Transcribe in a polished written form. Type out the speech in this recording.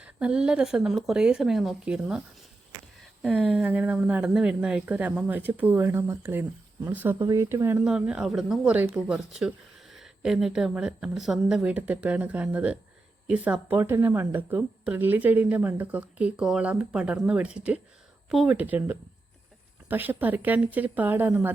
നല്ല രസം. നമ്മൾ കുറേ സമയം നോക്കിയിരുന്നു. അങ്ങനെ നമ്മൾ നടന്ന് വരുന്ന വഴിക്ക് ഒരമ്മ വെച്ച് പൂ വേണോ മക്കളേന്ന്. നമ്മൾ സ്വാഭാവികമായിട്ട് വേണമെന്ന് പറഞ്ഞ് അവിടെ നിന്നും കുറേ പൂ പറിച്ചു. എന്നിട്ട് നമ്മൾ നമ്മുടെ സ്വന്തം വീട്ടിലെത്തിയപ്പോഴാണ് കാണുന്നത് ഈ സപ്പോർട്ടിന്റെ മണ്ടക്കും പ്രില്ലി ചെടീന്റെ മണ്ടക്കൊക്കെ ഈ കോളാമ്പി പടർന്ന് പിടിച്ചിട്ട് പൂവിട്ടിട്ടുണ്ട്. പക്ഷെ പറിക്കാൻ ഇച്ചിരി പാടാണ്.